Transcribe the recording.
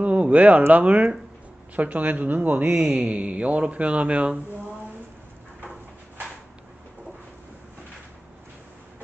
왜 알람을 설정해 두는 거니? 영어로 표현하면 Why?